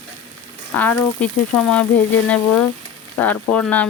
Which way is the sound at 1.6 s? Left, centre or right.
Centre.